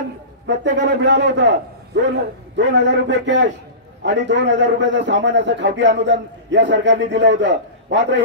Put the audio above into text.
प्रत्येकाला मिळालं होतं 2000 रुपये कॅश आणि 2000 रुपयाचं सामान असं खावटी अनुदान या सरकारने दिलं होतं. मात्र.